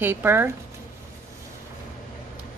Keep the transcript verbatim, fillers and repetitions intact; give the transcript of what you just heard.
Paper.